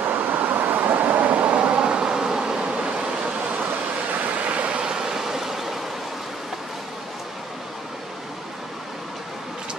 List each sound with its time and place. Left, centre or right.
0.0 s vehicle: right
1.2 s a sound: right
1.8 s bee: right
4.1 s vehicle: right
4.7 s vehicle: right